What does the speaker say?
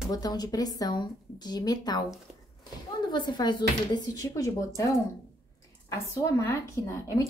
Botão de pressão de metal. Quando você faz uso desse tipo de botão, a sua máquina é muito